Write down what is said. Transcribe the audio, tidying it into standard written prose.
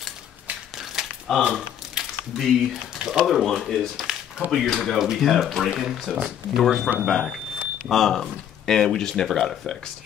The other one is a couple years ago we had a break-in, so it's doors front and back, and we just never got it fixed.